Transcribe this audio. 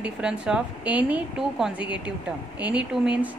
Difference of any two consecutive term. Any two means